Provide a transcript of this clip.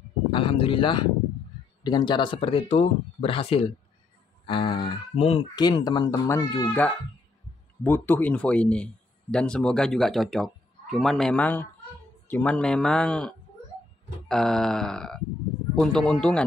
Alhamdulillah dengan cara seperti itu berhasil. Nah, mungkin teman-teman juga butuh info ini dan semoga juga cocok. Cuman memang untung-untungan.